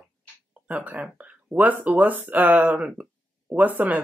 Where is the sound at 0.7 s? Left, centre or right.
Right.